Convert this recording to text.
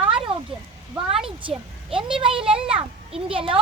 ആരോഗ്യം, വാണിജ്യം എന്നിവയിലെല്ലാം ഇന്ത്യ.